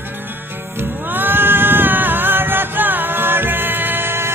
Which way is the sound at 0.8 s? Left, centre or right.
Right.